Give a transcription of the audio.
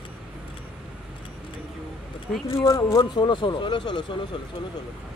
Quickly one solo solo. Solo solo solo solo solo solo.